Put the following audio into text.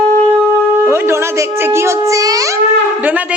ওই ডোনা দেখছে কি হচ্ছে, ডোনা।